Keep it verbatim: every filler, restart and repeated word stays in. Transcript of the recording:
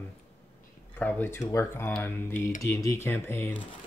Probably to work on the D and D campaign.